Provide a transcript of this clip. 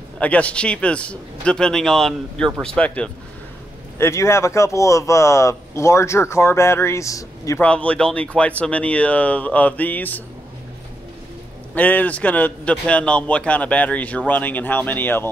I guess cheap is depending on your perspective. If you have a couple of larger car batteries, you probably don't need quite so many of these. It is going to depend on what kind of batteries you're running and how many of